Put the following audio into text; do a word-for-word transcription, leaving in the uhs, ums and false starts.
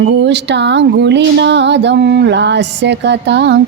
అంగుష్టాంగులినాదం లాస్యకతాం.